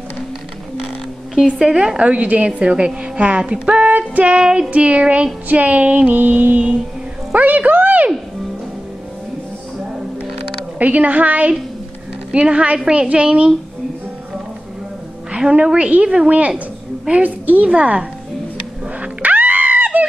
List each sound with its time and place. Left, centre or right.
1.6 s a woman's voice: right
4.4 s a woman's voice: right
4.6 s a woman's voice: right
6.1 s a woman's voice: right
10.8 s a woman's voice: right
12.3 s a woman's voice: right
15.3 s a woman's voice: right
16.3 s a woman's voice: right
17.6 s a woman's voice: right
18.9 s music: right